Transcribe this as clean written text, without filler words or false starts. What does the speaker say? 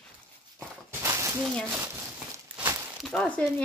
นี่ไง ก็ซื้อเนี้ย